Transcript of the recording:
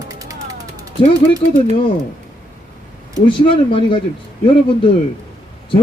제가 그랬거든요. 우리 시간을 많이 가지고 여러분들.